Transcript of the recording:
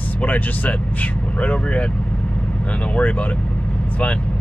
What I just said went right over your head. Don't worry about it. It's fine.